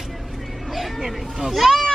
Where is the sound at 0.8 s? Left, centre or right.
Centre.